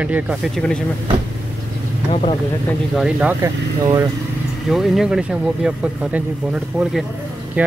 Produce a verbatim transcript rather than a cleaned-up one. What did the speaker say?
काफ़ी अच्छी कंडीशन में। यहाँ पर आप देख सकते हैं जी गाड़ी लॉक है और जो इंजन कंडीशन है वो भी आपको दिखाते हैं जी बोनट खोल के क्या।